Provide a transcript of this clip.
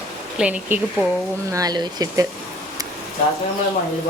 ക്ലിനിക്കിലേക്ക് പോവും എന്നാലോചിച്ചിട്ട്. നമ്മളെ.